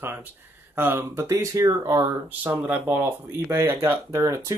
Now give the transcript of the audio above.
Times. But these here are some that I bought off of eBay. They're in a 2